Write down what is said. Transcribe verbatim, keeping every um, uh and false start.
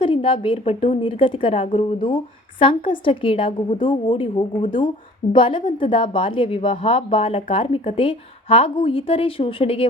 ಬೇರ್ಪಟ್ಟು ನಿರ್ಗತಿಕರಾಗಿರುವುದು, ಸಂಕಷ್ಟಕ್ಕೀಡಾಗುವುದು, ಓಡಿ ಹೋಗುವುದು, ಬಲವಂತದ ಬಾಲ್ಯ ವಿವಾಹ, ಬಾಲ ಕಾರ್ಮಿಕತೆ ಹಾಗೂ ಇತರೆ ಶೋಷಣೆಗೆ.